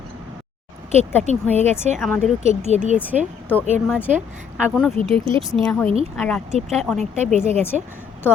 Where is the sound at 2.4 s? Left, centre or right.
Right.